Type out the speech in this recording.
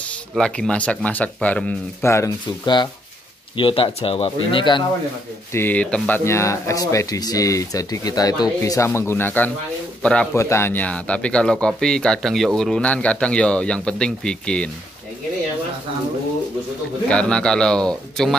Lagi masak-masak bareng-bareng juga, yo tak jawab. Ini kan di tempatnya ekspedisi, jadi kita itu bisa menggunakan perabotannya. Tapi kalau kopi kadang yo urunan, kadang yo yang penting bikin. Karena kalau cuma